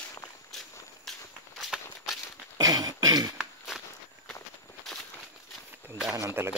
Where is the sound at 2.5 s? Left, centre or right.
Right.